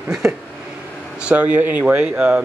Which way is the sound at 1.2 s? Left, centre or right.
Centre.